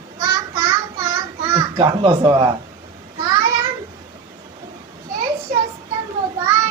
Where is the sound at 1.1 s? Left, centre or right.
Centre.